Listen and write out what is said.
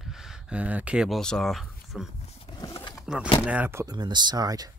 Cables are run from there. I put them in the side.